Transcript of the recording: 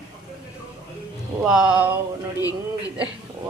Wow, ನೋಡಿ ಹೆಂಗಿದೆ.